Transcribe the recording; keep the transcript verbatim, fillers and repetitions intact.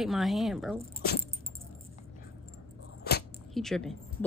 My hand, bro. He tripping.